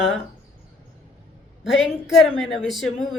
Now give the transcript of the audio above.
భయంకరమైన విషయము.